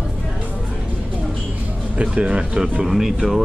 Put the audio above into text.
Este es nuestro turnito.